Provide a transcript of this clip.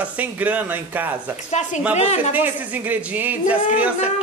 Sem grana em casa. Está sem grana, Mas você tem esses ingredientes, não, as crianças.